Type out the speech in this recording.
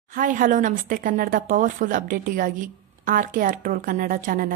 Hi, hello, ನಮಸ್ತೆ. ಕನ್ನಡದ powerful ಅಪ್ಡೇಟಿಗಾಗಿ RKR troll Kannada channel.